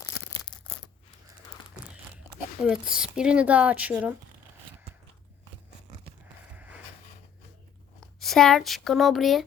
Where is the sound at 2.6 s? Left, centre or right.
Centre.